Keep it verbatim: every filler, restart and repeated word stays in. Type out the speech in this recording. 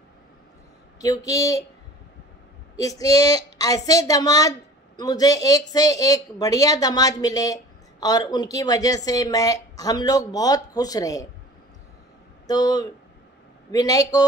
क्योंकि इसलिए ऐसे दामाद मुझे एक से एक बढ़िया दामाद मिले और उनकी वजह से मैं हम लोग बहुत खुश रहे। तो विनय को।